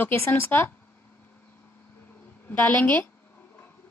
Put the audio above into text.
Location उसका डालेंगे।